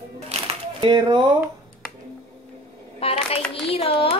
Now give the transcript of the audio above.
Hero. Para kay Hero.